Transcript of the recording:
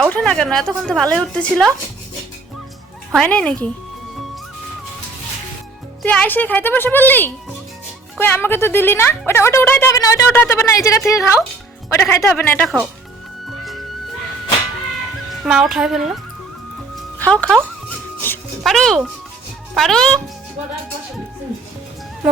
ওঠে না কেন? এতক্ষণ তো ভালোই উঠতেছিল, হয় নাই নাকি? তুই আইসে খাইতে বসে বললি, কই আমাকে তো দিলি না। ওটা ওটা উঠাইতে হবে না, ওটা উঠাতে হবে না, এই জায়গা থেকে খাও, ওটা খাইতে হবে না, এটা খাও। মা উঠাই ফেললো, খাও খাও। পারু পারু।